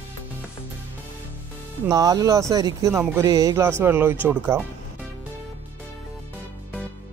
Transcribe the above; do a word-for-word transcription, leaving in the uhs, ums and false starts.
നാല് ഗ്ലാസ് അരിക്ക് നമുക്കൊരു ഏഴ് ഗ്ലാസ് വെള്ളം ഒഴിച്ച് കൊടുക്കാം.